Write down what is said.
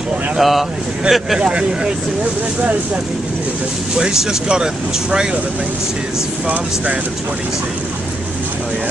Yeah, I mean, there's other stuff you can do. But Well, he's just got a trailer that makes his farm stand a 20 seat. Oh yeah.